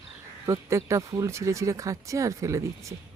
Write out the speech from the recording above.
প্রত্যেকটা ফুল ছিঁড়ে ছিঁড়ে খাচ্ছে আর ফেলে দিচ্ছে।